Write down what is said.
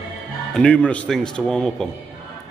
And numerous things to warm up on.